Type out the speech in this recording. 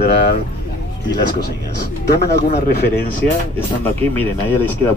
Y las cocinas. Tomen alguna referencia estando aquí, miren, ahí a la izquierda.